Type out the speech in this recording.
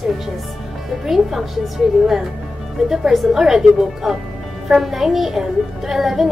Researches, the brain functions really well when the person already woke up. From 9 a.m. to 11.